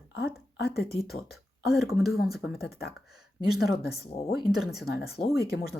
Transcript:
Ат, ате, ті, тот. Але рекомендую вам запам'ятати так. Міжнародне слово, інтернаціональне слово, яке можна